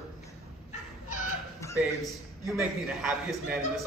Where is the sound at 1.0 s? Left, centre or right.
Left.